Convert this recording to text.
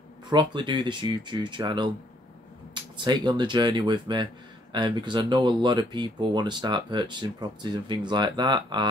Properly do this YouTube channel, take you on the journey with me, because I know a lot of people want to start purchasing properties and things like that.